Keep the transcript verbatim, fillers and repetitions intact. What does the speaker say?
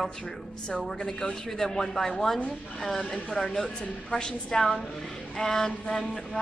Through. So we're gonna go through them one by one um, and put our notes and impressions down, and then